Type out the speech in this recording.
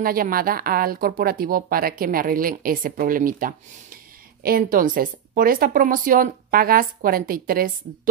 Una llamada al corporativo para que me arreglen ese problemita. Entonces, por esta promoción pagas $43.